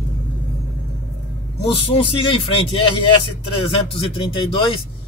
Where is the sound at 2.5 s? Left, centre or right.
Left.